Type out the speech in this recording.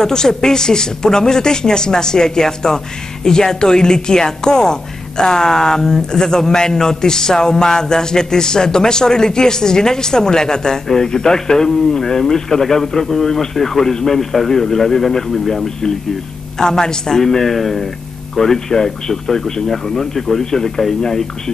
Ρωτούσα επίσης, που νομίζω ότι έχει μια σημασία και αυτό, για το ηλικιακό δεδομένο της ομάδας, για το μέσο όρο ηλικίας της γυναίκας, θα μου λέγατε. Κοιτάξτε, εμείς κατά κάποιο τρόπο είμαστε χωρισμένοι στα δύο, δηλαδή δεν έχουμε ενδιάμεσης ηλικίας. Α, μάλιστα. Είναι κορίτσια 28-29 χρονών και κορίτσια 19-20.